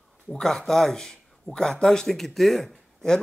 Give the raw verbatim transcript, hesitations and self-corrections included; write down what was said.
O cartaz. O cartaz tem que ter é.